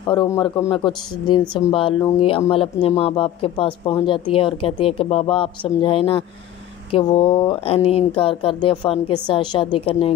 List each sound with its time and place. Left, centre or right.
0.1 s speech: centre